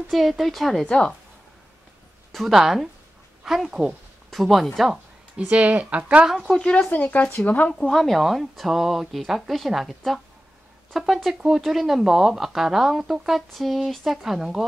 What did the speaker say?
번째 뜰 차례죠. 두 단, 한 코, 두 번이죠. 이제 아까 한 코 줄였으니까 지금 한 코 하면 저기가 끝이 나겠죠? 첫 번째 코 줄이는 법 아까랑 똑같이 시작하는 거.